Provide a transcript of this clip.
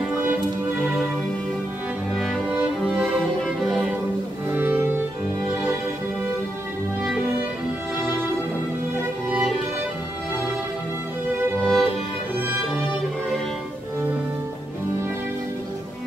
(no speech)